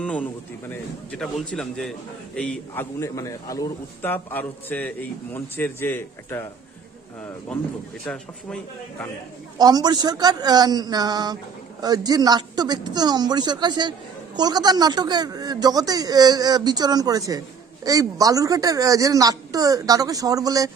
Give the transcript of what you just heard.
অনুভূতি, মানে যেটা বলছিলাম যে এই আগুনে মানে আলোর উত্তাপ আর হচ্ছে এই মঞ্চের যে একটা গন্ধ, এটা সবসময় টানে। অম্বরীশ সরকার যে নাট্য ব্যক্তিত্ব অম্বরীশ সরকার, সে কলকাতার নাটকের জগতেই বিচরণ করেছে। এই বালুরঘাটের যে নাটকের শহর বলে।